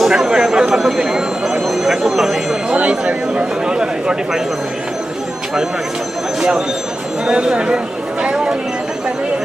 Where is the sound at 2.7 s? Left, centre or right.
Right.